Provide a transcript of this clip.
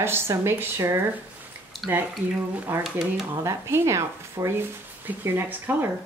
So make sure that you are getting all that paint out before you pick your next color.